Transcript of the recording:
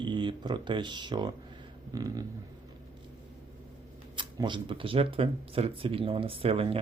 І про те, що можуть бути жертви серед цивільного населення.